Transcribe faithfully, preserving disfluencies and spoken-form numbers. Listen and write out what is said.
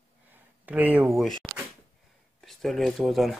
Клеевой. Пистолет вот он.